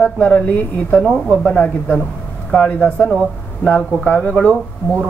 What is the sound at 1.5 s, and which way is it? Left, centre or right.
A woman's voice, left.